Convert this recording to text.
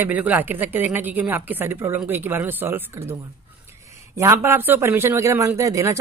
बिल्कुल आखिर तक के देखना, क्योंकि मैं आपकी सारी प्रॉब्लम को एक ही बार में सॉल्व कर दूंगा। यहाँ पर आपसे वो परमिशन वगैरह मांगता है, देना।